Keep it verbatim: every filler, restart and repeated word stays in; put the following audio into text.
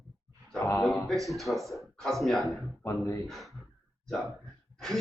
자, 아. 여기 백스윙 들어왔어요. 가슴이 아니야. 맞네. 자, 그